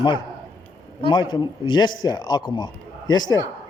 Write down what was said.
Jeste Akuma. Jeste.